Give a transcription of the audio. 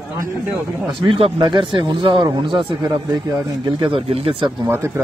असमील को आप नगर से हुंजा और हुंजा से फिर आप लेके आ गए गिलगित, और गिलगित से आप घुमाते फिर।